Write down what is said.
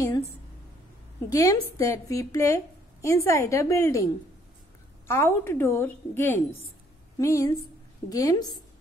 Means games that we play inside a building. Outdoor games means games.